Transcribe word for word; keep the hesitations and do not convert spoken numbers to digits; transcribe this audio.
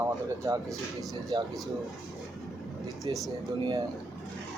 আমাদেরকে যা কিছু দিয়েছে, যা কিছু দিতেছে দুনিয়ায়।